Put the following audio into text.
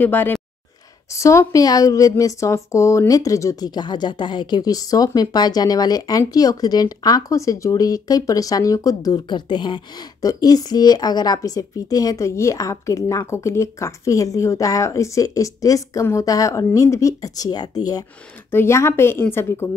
के बारे में। सौंफ में आयुर्वेद में सौंफ को नेत्र ज्योति कहा जाता है, क्योंकि सौंफ में पाए जाने वाले एंटीऑक्सीडेंट आंखों से जुड़ी कई परेशानियों को दूर करते हैं। तो इसलिए अगर आप इसे पीते हैं तो ये आपके आंखों के लिए काफ़ी हेल्दी होता है और इससे स्ट्रेस कम होता है और नींद भी अच्छी आती है। तो यहाँ पे इन सभी को।